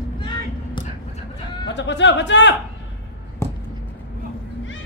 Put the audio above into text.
바짝 바짝 바짝!